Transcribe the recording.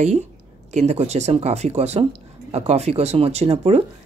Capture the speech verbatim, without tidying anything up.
అయ్యి కిందకు వచ్చేసాం కాఫీ కోసం. ఆ కాఫీ కోసం వచ్చినప్పుడు.